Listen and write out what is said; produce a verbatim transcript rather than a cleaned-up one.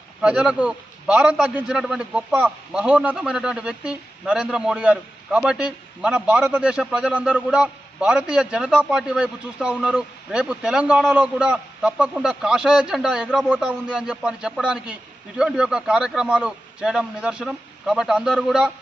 ప్రజలకు భారం తగ్గించినటువంటి గొప్ప మహోన్నతమైనటువంటి వ్యక్తి నరేంద్ర మోడీ గారు. కాబట్టి మన భారతదేశ ప్రజలందరూ కూడా భారతీయ జనతా పార్టీ వైపు చూస్తూ ఉన్నారు. రేపు తెలంగాణలో కూడా తప్పకుండా కాషాయ జెండా ఎగరబోతా ఉంది అని చెప్పని చెప్పడానికి ఇటువంటి యొక్క కార్యక్రమాలు చేయడం నిదర్శనం. కాబట్టి అందరూ కూడా.